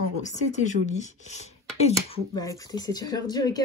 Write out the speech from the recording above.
C'était joli. Et du coup, bah écoutez, c'est déjà l'heure du récap.